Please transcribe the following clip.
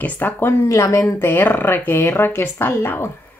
Que está con la mente R que R que está al lado.